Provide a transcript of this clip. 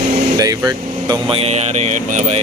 Divert tong mangyayari ngayon mga bay.